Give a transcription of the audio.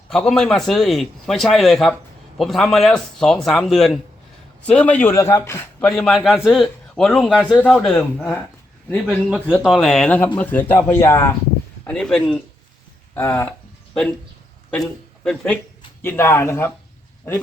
เขาก็ไม่มาซื้ออีกไม่ใช่เลยครับ ผมทำมาแล้ว2-3 เดือน ซื้อไม่หยุดแล้วครับ ปริมาณการซื้อ volume การซื้อเท่าเดิมนะฮะนี่เป็นมะเขือตอแหลนะครับมะเขือเจ้าพระยา อันนี้เป็นพริกจินดานะครับ อันนี้